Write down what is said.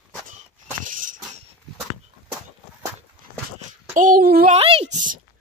All right!